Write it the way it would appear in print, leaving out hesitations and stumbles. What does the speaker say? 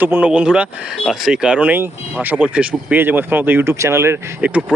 গুরুত্বপূর্ণ বন্ধুরা। আর সেই কারণেই ভাষাবোল ফেসবুক পেজ এবং আমাদের ইউটিউব চ্যানেলের একটু।